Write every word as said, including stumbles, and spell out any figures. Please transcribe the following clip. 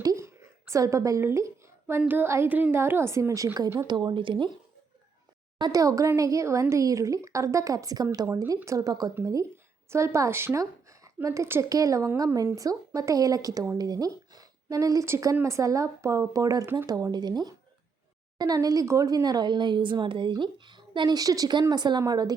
ಸ್ವಲ್ಪ ಬೆಳ್ಳುಳ್ಳಿ, ಒಂದು ಐದರಿಂದ ಆರು ಹಸಿಮೆಣ್ಸಿನ್ಕಾಯಿನ ತೊಗೊಂಡಿದ್ದೀನಿ. ಮತ್ತು ಒಗ್ಗರಣೆಗೆ ಒಂದು ಈರುಳ್ಳಿ, ಅರ್ಧ ಕ್ಯಾಪ್ಸಿಕಮ್ ತೊಗೊಂಡಿದ್ದೀನಿ, ಸ್ವಲ್ಪ ಕೊತ್ತಂಬರಿ, ಸ್ವಲ್ಪ ಅರಿಶಿನ ಮತ್ತು ಚಕ್ಕೆ, ಲವಂಗ, ಮೆಣಸು ಮತ್ತು ಏಲಕ್ಕಿ ತೊಗೊಂಡಿದ್ದೀನಿ. ನಾನಿಲ್ಲಿ ಚಿಕನ್ ಮಸಾಲ ಪೌಡರ್ನ ತೊಗೊಂಡಿದ್ದೀನಿ. ನಾನಿಲ್ಲಿ ಗೋಲ್ಡ್ ವಿನ್ನರ್ ಆಯಿಲ್ನ ಯೂಸ್ ಮಾಡ್ತಾಯಿದ್ದೀನಿ. ನಾನಿಷ್ಟು ಚಿಕನ್ ಮಸಾಲ ಮಾಡೋದಕ್ಕೆ.